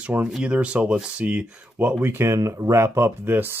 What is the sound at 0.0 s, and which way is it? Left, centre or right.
Speech, right.